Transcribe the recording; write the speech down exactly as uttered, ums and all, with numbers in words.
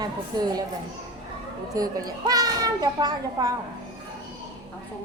ผู้ถือแล้วบัดนี้ ผู้ถือก็อย่าฟ้าวอย่าฟ้าวอย่าฟ้าว เอาส่ง.